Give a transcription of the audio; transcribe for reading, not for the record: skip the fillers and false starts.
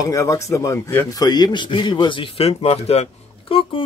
Auch ein erwachsener Mann. Ja. Und vor jedem Spiegel, wo er sich filmt, macht er Kuckuck.